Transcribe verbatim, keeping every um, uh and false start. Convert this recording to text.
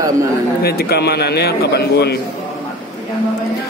Ini keamanannya kapanpun.